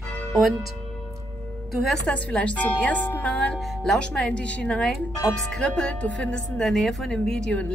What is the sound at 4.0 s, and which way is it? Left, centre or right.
Speech, centre.